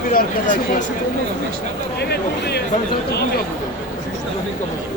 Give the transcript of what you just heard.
Bir arkadaşlar. Ben zaten burada buradayım.